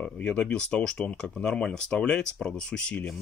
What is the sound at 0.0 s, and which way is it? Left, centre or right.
Speech, centre.